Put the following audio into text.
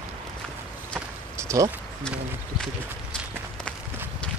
Co to? No, to.